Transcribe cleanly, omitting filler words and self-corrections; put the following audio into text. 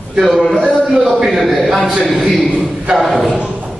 Και το πρόβλημα δεν αντιμετωπίζεται αν εξελιχθεί κάποιος.